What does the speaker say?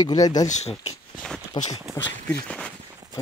Гулять дальше, Рокки. Пошли, пошли, вперед.